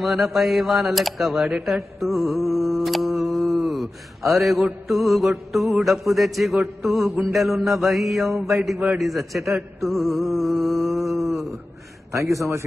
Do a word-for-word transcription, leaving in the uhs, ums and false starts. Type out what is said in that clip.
మనపై వాన లెక్క పడేటట్టు. అరే గొట్టు గొట్టు డప్పు తెచ్చి గొట్టు, గుండెలున్న భయం బయటికి పడి చచ్చేటట్టు. Thank you so much.